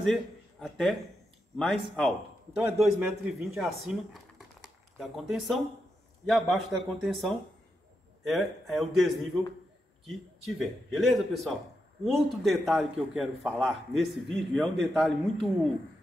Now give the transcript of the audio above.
Fazer até mais alto. Então é 2,20 m acima da contenção e abaixo da contenção é o desnível que tiver. Beleza, pessoal? Um outro detalhe que eu quero falar nesse vídeo, e é um detalhe muito